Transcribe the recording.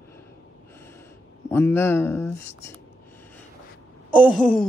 One left. Oh!